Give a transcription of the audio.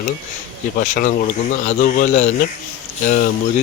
ഈ ഭക്ഷണം കൊടുക്കുന്നത്. അതുപോലെ തന്നെ.